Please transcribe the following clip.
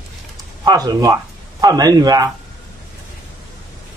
怕什么？怕美女啊？